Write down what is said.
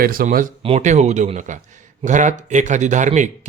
गैरसमज मोठे होऊ देऊ नका. घरात एखादी धार्मिक.